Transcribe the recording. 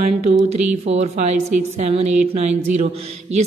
1 2 3 4 5 6 7 8 9 0। ये।